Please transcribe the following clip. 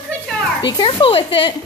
Be careful with it.